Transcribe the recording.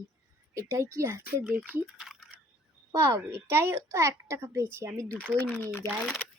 এটাই কি আছে দেখি। ওয়াও, এটাই তো 1 টাকা পেয়েছি, আমি দুটোই নিয়ে যাই।